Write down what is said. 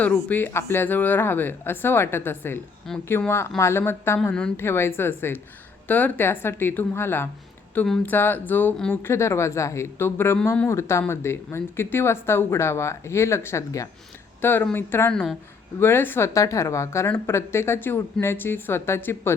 स्वरूपी आपल्याजवळ राहावे असं वाटत असेल किंवा मालमत्ता म्हणून ठेवायचं असेल तर त्यासाठी तुम्हाला तुमचा जो मुख्य दरवाजा आहे तो ब्रह्ममुहूर्तामध्ये म्हणजे किती वाजता उघडावा हे लक्षात घ्या. तर मित्रांनो, वेळ स्वतः ठरवा, कारण प्रत्येकाची उठण्याची स्वतःची पद्धत.